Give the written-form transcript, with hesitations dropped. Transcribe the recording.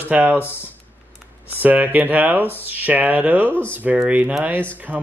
House, second house, shadows, very nice. Come